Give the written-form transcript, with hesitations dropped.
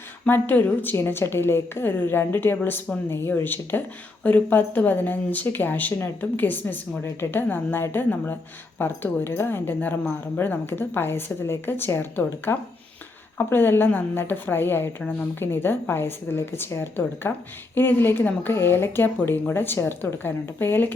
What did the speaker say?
മറ്റൊരു ചീനച്ചട്ടിയിലേക്ക് ഒരു 2 table spoon നെയ്യ് ഒഴിച്ചിട്ട് ഒരു 10-15 കാഷ്യൂനട്ടും കിസ്മിസും കൂടെ ഇട്ടിട്ട് നന്നായിട്ട് നമ്മൾ വറുത്ത് കോരുക. അതിന്റെ നിറം മാറുമ്പോൾ നമുക്കിത് പായസത്തിലേക്ക് ചേർത്ത് കൊടുക്കാം. അപ്പോൾ ഇതെല്ലാം നന്നായിട്ട് ഫ്രൈ ആയിട്ടുണ്ട്. നമുക്കിനി ഇത് പായസത്തിലേക്ക് ചേർത്ത് കൊടുക്കാം. ഇനി ഇതിലേക്ക് നമുക്ക് ഏലക്കാപ്പൊടിയും കൂടെ ചേർത്ത് കൊടുക്കാനുണ്ട്. അപ്പോൾ ഏലക്ക